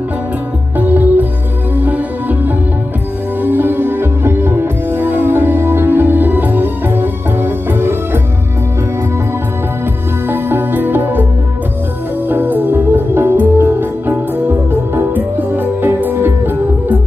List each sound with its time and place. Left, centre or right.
0.7 s music: right
10.2 s music: right
12.3 s music: right